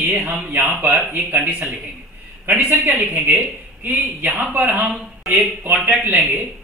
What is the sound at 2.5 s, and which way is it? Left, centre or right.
A woman's voice, right.